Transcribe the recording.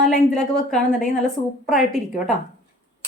ലെങ്തിലൊക്കെ വെക്കുകയാണെന്നുണ്ടെങ്കിൽ നല്ല സൂപ്പറായിട്ടിരിക്കും കേട്ടോ.